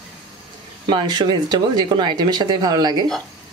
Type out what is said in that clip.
মাংস, ভেজিটেবল যে কোনো আইটেমের সাথে ভালো লাগে।